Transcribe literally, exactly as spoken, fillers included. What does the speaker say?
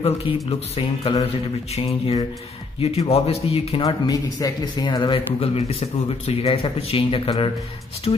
Keep looks same colors, little bit change here. YouTube, obviously you cannot make exactly same, otherwise Google will disapprove it, so you guys have to change the color. Studio.